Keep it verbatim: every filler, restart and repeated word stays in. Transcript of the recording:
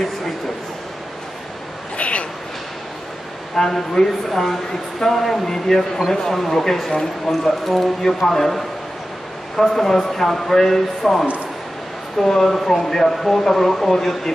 Switchers. And with an external media connection location on the audio panel, customers can play songs stored from their portable audio device.